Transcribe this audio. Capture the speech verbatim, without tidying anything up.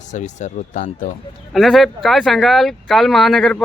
सविस्तर वृत्तांत. अण्णासाहेब, काय सांगाल, काल महानगर?